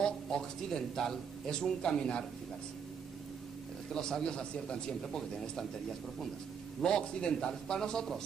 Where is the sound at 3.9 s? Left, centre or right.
Centre.